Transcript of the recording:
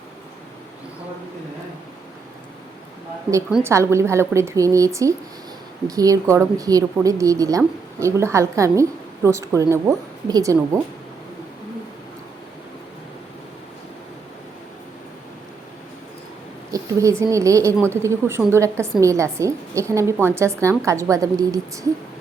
দেখুন, চালগুলি ভালো করে ধুয়ে নিয়েছি। গরম ঘিয়ের উপরে দিয়ে দিলাম। এগুলো হালকা আমি রোস্ট করে নেব, ভেজে নেব। একটু ভেজে নিলে এর মধ্যে থেকে খুব সুন্দর একটা স্মেল আসে। এখানে আমি 50 গ্রাম কাজু বাদাম দিয়ে দিচ্ছি।